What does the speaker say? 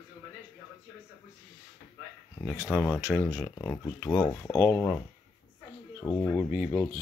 Next time I change, I'll put 12 all around. So we'll be able to